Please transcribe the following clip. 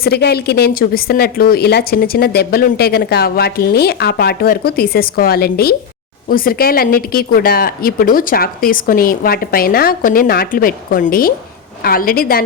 ఉసిరికాయలకి నేను చూపిస్తున్నట్లు ఇలా చిన్న చిన్న దెబ్బలు ఉంటే కనుక వాటిని ఆ పార్ట్ వరకు తీసేసుకోవాలండి. ఉసిరికాయలన్నిటికీ కూడా ఇప్పుడు చాకు తీసుకుని వాటిపైన కొన్ని నాట్లు పెట్టుకోండి. ఆల్రెడీ దానికి